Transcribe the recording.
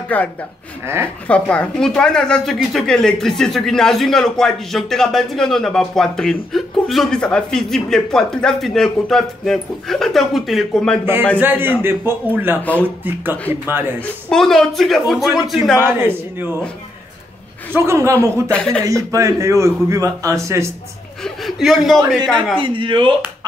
Kanda. Papa, moto wana aza soki électricien, soki nazwi nga lokola disjoncteur, abandi nga no na bapoitrine, kozongisa bafusible poitrine, afina ekoto, afina ekoto, ata ku télécommande. Ezali nde mpo ulapa otikaki mariage. Bona otika foti otinda. Mariage nio soki nga moko tate na ye pai na yo ekobima anceste. Yo linga omekanga. Yo.